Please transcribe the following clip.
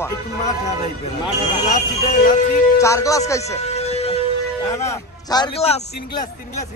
একটু মাঠা টাইপের। লাচ্ছি। 4 গ্লাস খাইছে। না না, 4 গ্লাস। 3 glass, 3 glass.